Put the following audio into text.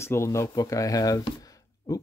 This little notebook I have. Oop.